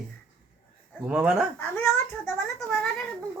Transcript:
ঘুমাবা না? আমি যখন ছোটবেলা তোমার কাছে।